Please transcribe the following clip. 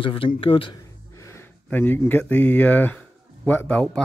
Everything good, then you can get the wet belt back.